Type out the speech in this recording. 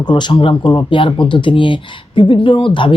করলো, সংগ্রাম করলো, পেয়ার পদ্ধতি নিয়ে বিভিন্ন দাবি।